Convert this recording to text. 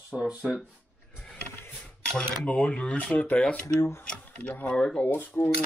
Så selv på en anden måde løse deres liv. Jeg har jo ikke overskud.